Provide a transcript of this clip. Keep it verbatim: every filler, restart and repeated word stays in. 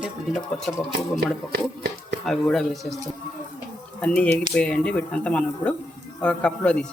ఇప్పుడు దీంట్లో పుచ్చపప్పు, గుమ్మడిపప్పు అవి కూడా వేసేస్తాం. అన్నీ వేగిపోయాయండి. వీటినంతా మనం ఇప్పుడు ఒక కప్లో తీసి.